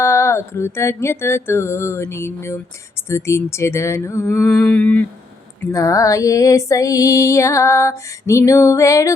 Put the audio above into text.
కృతజ్ఞతతో నిన్ను స్తుతించెదను. నా యేసయ్యా, నిన్ను వేడు.